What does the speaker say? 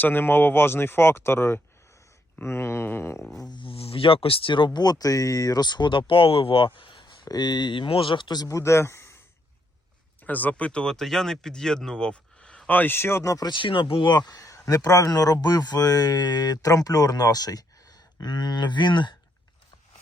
Це немаловажний фактор в якості роботи і розходу палива. І може, хтось буде запитувати, я не під'єднував. А, і ще одна причина була: неправильно робив трамблер наш. Він.